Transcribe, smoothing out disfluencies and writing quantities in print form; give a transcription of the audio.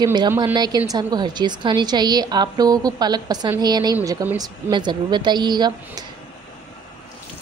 मेरा मानना है कि इंसान को हर चीज़ खानी चाहिए। आप लोगों को पालक पसंद है या नहीं, मुझे कमेंट्स में ज़रूर बताइएगा।